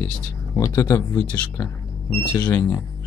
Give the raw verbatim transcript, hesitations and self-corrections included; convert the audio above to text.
Есть. Вот это вытяжка, вытяжение.